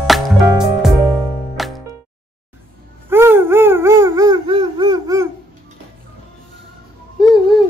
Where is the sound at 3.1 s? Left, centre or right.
Centre.